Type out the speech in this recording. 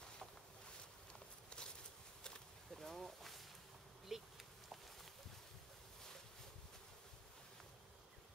Bra. Ligg.